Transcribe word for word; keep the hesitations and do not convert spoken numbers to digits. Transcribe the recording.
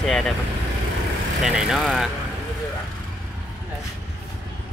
Xe đây, xe này nó.